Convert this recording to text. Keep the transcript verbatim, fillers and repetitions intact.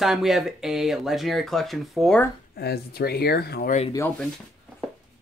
Time we have a Legendary Collection four, as it's right here, all ready to be opened.